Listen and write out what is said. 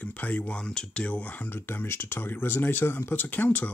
You can pay 1 to deal 100 damage to target Resonator and put a counter